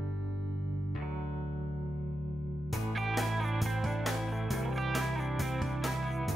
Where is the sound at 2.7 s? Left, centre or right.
Centre.